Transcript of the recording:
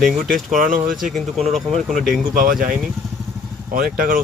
Dengue test করানো হয়েছে, কিন্তু কোনো রকমের কোনো ডেঙ্গু পাওয়া যায়নি। অনেক টাকার।